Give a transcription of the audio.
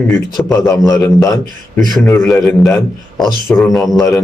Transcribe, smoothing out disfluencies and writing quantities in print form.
Büyük tıp adamlarından, düşünürlerinden, astronomlarından,